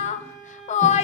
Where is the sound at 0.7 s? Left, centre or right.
Left.